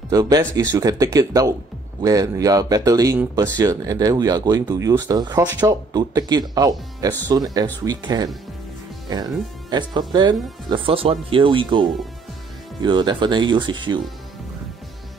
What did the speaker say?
The best is you can take it down when you are battling Persian, and then we are going to use the cross chop to take it out as soon as we can. And as per plan, the first one, here we go. You will definitely use his shield.